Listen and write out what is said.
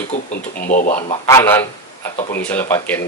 Cukup untuk membawa bahan makanan ataupun misalnya pakaian.